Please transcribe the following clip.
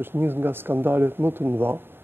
Është një nga skandalet më të mëdha.